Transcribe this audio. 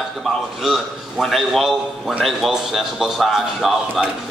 Basketball was good. When they wore sensible size shorts like.